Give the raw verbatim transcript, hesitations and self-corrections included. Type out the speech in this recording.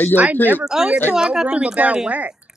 Hey, yo, Tick. I never created Hey, Oh, it's cool. I got the no room about recording. Wack.